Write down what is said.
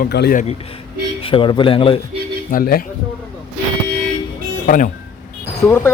കളിയാക്കി. പക്ഷേ കുഴപ്പമില്ല, ഞങ്ങൾ നല്ല പറഞ്ഞോ. സുഹൃത്തുക്കൾ.